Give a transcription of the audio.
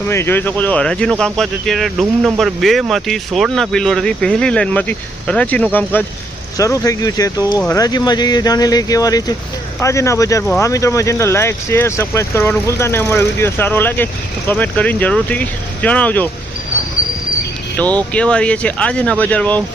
તમે જોઈ શકો છો, હરાજીનું કામકાજ અત્યારે ડૂમ નંબર 2માંથી 16ના પિલરથી પહેલી લાઇનમાંથી હરાજીનું કામકાજ શરૂ થઈ ગયું છે. તો હરાજીમાં જઈએ, જાણી લઈએ કેવા રહે છે આજના બજાર ભાવ. હા મિત્રો, channel like, share, subscribe કરવાનું ભૂલતા નહીં. અમારો વિડીયો સારો લાગે તો કમેન્ટ કરીને જરૂરથી જણાવજો. તો કેવા રહીએ છે આજના બજાર ભાવ?